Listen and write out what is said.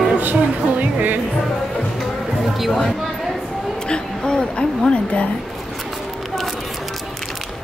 Chandeliers. Mickey one. Oh, I wanted that.